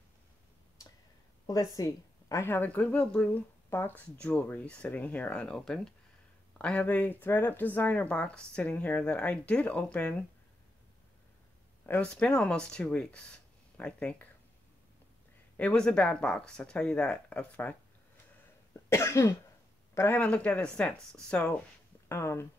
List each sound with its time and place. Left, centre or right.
1.5 s a woman's voice: left
2.4 s speech: left
11.8 s speech: centre
15.5 s speech: centre
18.7 s cough: left
20.1 s speech: centre
22.1 s speech: left